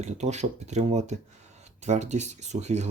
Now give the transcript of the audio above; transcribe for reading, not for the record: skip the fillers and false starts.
Для того, щоб підтримувати твердість і сухість.